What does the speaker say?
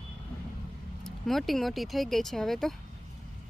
મોટી મોટી થઈ ગઈ છે હવે તો.